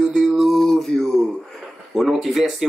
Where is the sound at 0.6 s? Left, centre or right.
Centre.